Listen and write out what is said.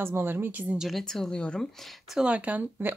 Yazmalarımı iki zincirle tığlıyorum. Tığlarken ve